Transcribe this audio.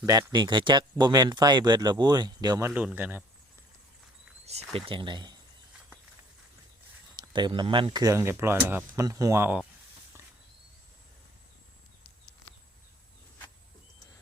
แบตนี่ก็จักบ่แม่นไฟเบิดแล้วบุ้ยเดี๋ยวมาลุ้นกันครับ สิเป็นจังได เติมน้ำมันเครื่องเรียบร้อยแล้วครับ มันหัวออก